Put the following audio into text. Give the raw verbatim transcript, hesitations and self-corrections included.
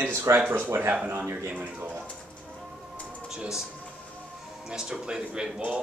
Describe for us what happened on your game-winning goal. Just Nestor played a great ball.